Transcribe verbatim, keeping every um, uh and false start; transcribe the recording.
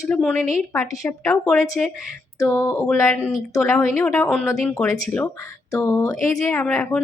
মনে নেই, পাটিসাপটাও করেছে, তো ওগুলো আর তোলা হয়নি, ওটা অন্য দিন করেছিল। তো এই যে আমরা এখন।